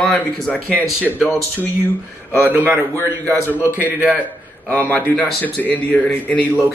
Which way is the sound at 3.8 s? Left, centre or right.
Right.